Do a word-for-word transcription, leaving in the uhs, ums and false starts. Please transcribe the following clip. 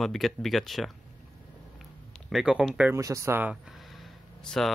Mabigat-bigat siya. May ko-compare mo siya sa sa.